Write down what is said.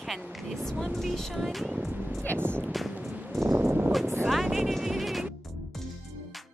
Can this one be shiny? Yes. Ooh, exciting!